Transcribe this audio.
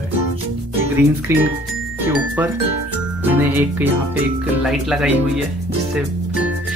Green screen के ऊपर मैंने एक यहाँ पे एक लाइट लगाई हुई है जिससे।